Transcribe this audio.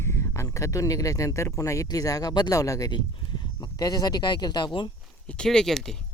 आणि खतून निघाल्यानंतर पुन्हा इथली जागा बदलावं लागते. मग त्याच्यासाठी काय केलं होतं आपण, हे खिळे केले ते.